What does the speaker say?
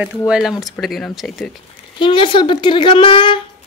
ಹೂವು ಎಲ್ಲ ಮುಡ್ಸ್ಬಿಟ್ಟಿದೀವಿ ನಮ್ಮ ಚೈತುಗೆ. ಹಿಂಗೆ ಸ್ವಲ್ಪ ತಿರ್ಗಮ್ಮ.